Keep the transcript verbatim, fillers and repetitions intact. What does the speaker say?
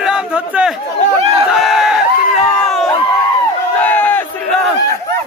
রাম হচ্ছে। জয় শ্রীরাম, জয় শ্রীরাম।